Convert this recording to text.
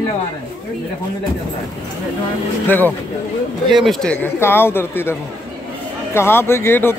देखो ये मिस्टेक है, कहाँ उतरती, देखो कहाँ पे गेट होता।